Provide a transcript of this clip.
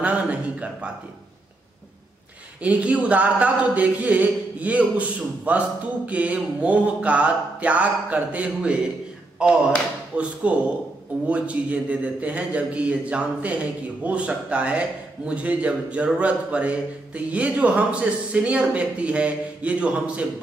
नहीं कर पाते। इनकी उदारता तो देखिए, ये उस वस्तु के मोह का त्याग करते हुए और उसको वो चीजें दे देते हैं, जबकि ये जानते हैं कि हो सकता है मुझे जब जरूरत पड़े तो ये जो हमसे सीनियर व्यक्ति है, ये जो हमसे।